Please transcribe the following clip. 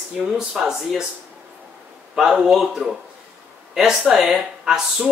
Que uns faziam para o outro. Esta é a sua.